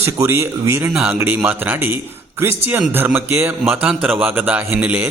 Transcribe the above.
ಕುರಿ ವೀರಣ್ಣ ಅಂಗಡಿ ಮಾತನಾಡಿ, ಕ್ರಿಶ್ಚಿಯನ್ ಧರ್ಮಕ್ಕೆ ಮತಾಂತರವಾಗದ ಹಿನ್ನೆಲೆಯಲ್ಲಿ.